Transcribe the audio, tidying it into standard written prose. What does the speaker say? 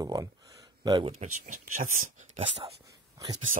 Geworden. Na gut, Mensch, Schatz, lass das. Ach, jetzt bist du